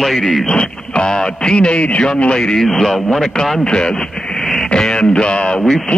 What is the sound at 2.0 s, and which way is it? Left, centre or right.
Speech, left.